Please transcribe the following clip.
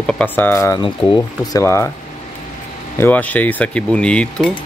Pra passar no corpo, sei lá. Eu achei isso aqui bonito.